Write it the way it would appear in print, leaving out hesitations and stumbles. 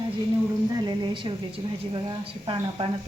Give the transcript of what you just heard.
भाजी निवडून झालेली आहे शेवग्याची भाजी बघा, अशी पानं पानं.